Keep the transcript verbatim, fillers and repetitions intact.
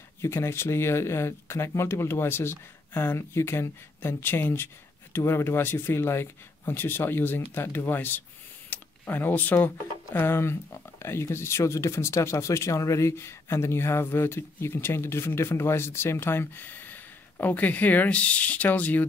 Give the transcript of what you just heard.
You can actually uh, uh, connect multiple devices, and you can then change to whatever device you feel like once you start using that device. And also, um, you can, it shows the different steps. I've switched it on already, and then you have uh, to, you can change the different different devices at the same time. Okay, here it tells you.